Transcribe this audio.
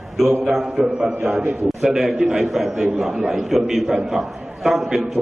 โด่งดังจนบรรยายไม่ถูก แสดงที่ไหนแฟนเพลงหลั่งไหล จนมีแฟนคลับตั้งเป็นชม